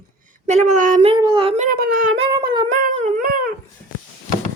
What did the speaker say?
Merhabalar, merhabalar, merhabalar, merhabalar, merhabalar, merhabalar.